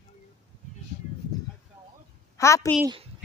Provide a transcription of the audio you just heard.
Happy.